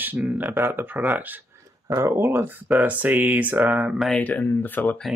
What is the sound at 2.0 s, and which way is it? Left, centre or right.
Speech, right.